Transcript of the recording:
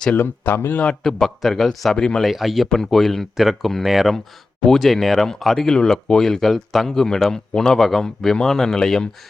செல்லும் தமிழ்நாட்டு பக்தர்கள் சபரிமலை ஐயப்பன் கோயில் திறக்கும் நேரம், பூஜை நேரம், அருகில் உள்ள கோயில்கள், தங்குமிடம், உணவகம், விமான நிலையம்,